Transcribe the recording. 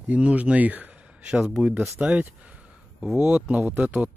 И нужно их сейчас будет доставить вот на вот эту вот.